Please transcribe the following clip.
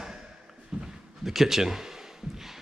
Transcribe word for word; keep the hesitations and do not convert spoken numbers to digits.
The kitchen.